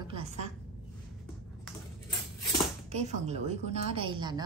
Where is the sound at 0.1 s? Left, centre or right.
Centre.